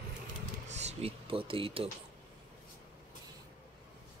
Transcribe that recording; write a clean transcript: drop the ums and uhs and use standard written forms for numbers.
Sweet potato.